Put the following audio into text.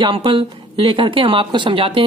Example लेकर के हम आपको समझाते हैं।